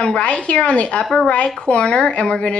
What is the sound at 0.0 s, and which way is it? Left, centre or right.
Speech, left.